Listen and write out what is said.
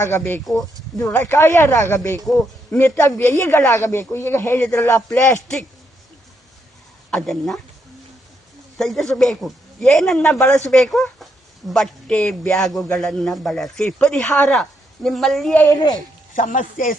ಆಗಬೇಕು, ದೃಢಕಾಯರಾಗಬೇಕು, ಮಿತವ್ಯಯಿಗಳಾಗಬೇಕು. ಈಗ ಹೇಳಿದ್ರಲ್ಲ ಪ್ಲಾಸ್ಟಿಕ್, ಅದನ್ನು ತ್ಯಜಿಸಬೇಕು. ಏನನ್ನು ಬಳಸಬೇಕು? ಬಟ್ಟೆ ಬ್ಯಾಗುಗಳನ್ನು ಬಳಸಿ. ಪರಿಹಾರ ನಿಮ್ಮಲ್ಲಿಯೇ ಇದೆ. ಸಮಸ್ಯೆ.